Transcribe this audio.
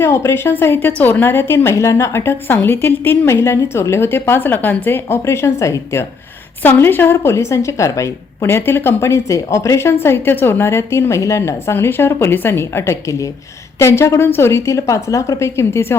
Operation साहित्य चोरणाऱ्या तीन महिलांना अटक. सांगलीतील तीन महिलांनी चोरले होते 5 लाखांचे ऑपरेशन साहित्य. सांगली शहर पोलिसांची कारवाई. पुण्यातील कंपनीचे ऑपरेशन साहित्य चोरणाऱ्या तीन महिलांना सांगली शहर पोलिसांनी अटक केली आहे. त्यांच्याकडून चोरीतील 5 लाख रुपये किमतीचे.